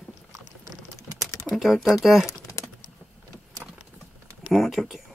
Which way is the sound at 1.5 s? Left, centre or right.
Centre.